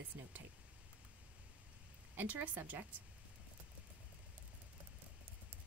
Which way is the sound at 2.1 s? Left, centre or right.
Right.